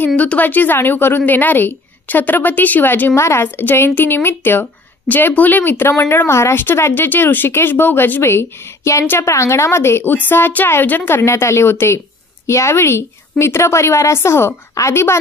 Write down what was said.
हिंदुत्वाची जाणीव करून देणारे छत्रपती शिवाजी महाराज जयंतीनिमित्त जय भोले मित्रमंडळ महाराष्ट्र राज्याचे ऋषिकेश भाऊ गजबे यांच्या प्रांगणामध्ये उत्साहाचे आयोजन करण्यात आले होते. यावेळी मित्रपरिवारासह आदी.